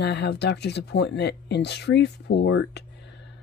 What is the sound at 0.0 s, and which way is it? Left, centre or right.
Speech, left.